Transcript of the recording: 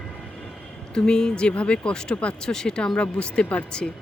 তুমি যেভাবে কষ্ট পাচ্ছ সেটা আমরা বুঝতে পারছি।